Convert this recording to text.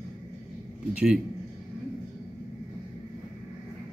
Pichi.